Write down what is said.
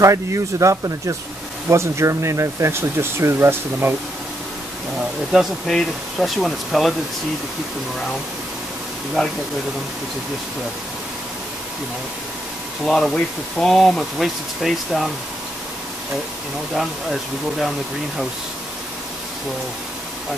Tried to use it up and it just wasn't germinating. I eventually just threw the rest of them out. It doesn't pay, to, especially when it's pelleted seed, to keep them around. You got to get rid of them because they just, you know, it's a lot of wasted foam. It's wasted space down, you know, down as we go down the greenhouse. So I